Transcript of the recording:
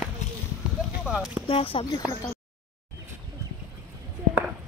मैं सब दिखाता हूँ।